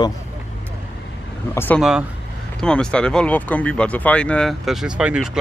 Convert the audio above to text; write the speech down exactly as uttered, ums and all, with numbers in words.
Astona. Tu mamy stare Volvo w kombi, bardzo fajne, też jest fajny już.